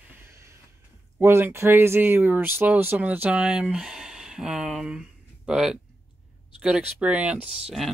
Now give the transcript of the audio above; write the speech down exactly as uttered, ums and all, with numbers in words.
Wasn't crazy. We were slow some of the time, um, but it's a good experience. And